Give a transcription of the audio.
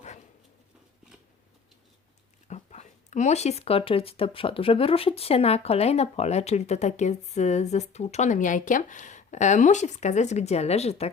Opa. Musi skoczyć do przodu. Żeby ruszyć się na kolejne pole, czyli to takie ze stłuczonym jajkiem, musi wskazać, gdzie leży ta